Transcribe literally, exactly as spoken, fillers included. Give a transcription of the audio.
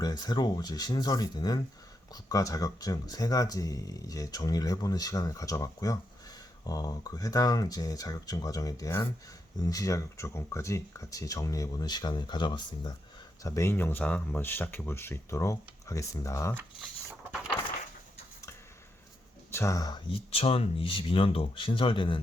올해 새로 이제 신설이 되는 국가 자격증 세 가지 이제 정리를 해보는 시간을 가져봤고요. 어, 그 해당 이제 자격증 과정에 대한 응시 자격 조건까지 같이 정리해보는 시간을 가져봤습니다. 자, 메인 영상 한번 시작해 볼 수 있도록 하겠습니다. 자, 이천이십이 년도 신설되는